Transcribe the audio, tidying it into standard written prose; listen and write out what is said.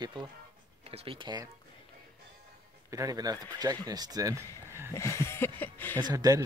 People, because we can't. We don't even know if the projectionist's in. That's how dead it